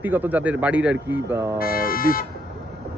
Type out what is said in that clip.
ব্যক্তিগত যাদের বাড়ির আর কি।